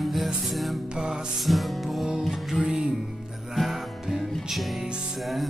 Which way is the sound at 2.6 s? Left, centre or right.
Right.